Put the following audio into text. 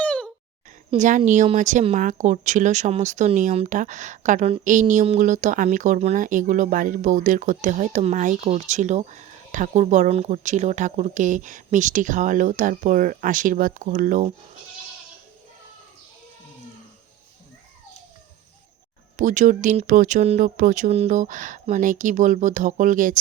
যা নিয়ম আছে মা করছিল সমস্ত নিয়মটা, কারণ এই নিয়মগুলো তো আমি করব না, এগুলো বাড়ির বউদের করতে হয়। তো মাই করছিল, ঠাকুর বরণ করছিল, ঠাকুরকে মিষ্টি খাওয়ালো, তারপর আশীর্বাদ করলো। পুজোর দিন প্রচণ্ড প্রচণ্ড মানে কি বলবো ধকল গেছে।